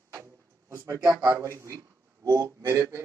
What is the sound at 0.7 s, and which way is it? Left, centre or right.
A man's voice, right.